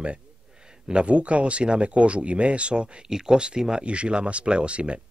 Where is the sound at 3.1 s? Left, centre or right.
Centre; by 5.0 s right.